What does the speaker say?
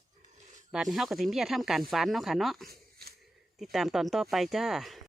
บาดนี้เฮาก็สิมีทำการฝานเนาะค่ะเนาะ ติดตามตอนต่อไปจ้า